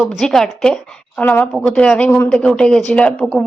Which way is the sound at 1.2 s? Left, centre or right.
Centre.